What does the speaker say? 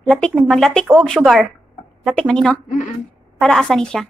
Latik, maglatik og sugar. Latik man ni, no? Para asa ni siya?